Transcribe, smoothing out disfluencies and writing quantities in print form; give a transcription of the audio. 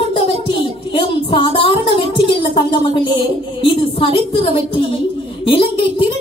வெற்றி எம் சாதாரண வெற்றி இல்ல தங்க மகளே, இது சரித்திர வெற்றி. இலங்கை.